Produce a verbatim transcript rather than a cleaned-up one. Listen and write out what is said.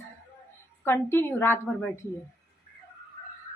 Continue रात भर बैठी है।